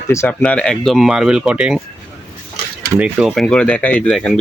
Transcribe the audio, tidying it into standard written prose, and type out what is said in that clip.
আপনার একদম marble coating. আমরা একটু ওপেন করে দেখাই, এই দেখেন।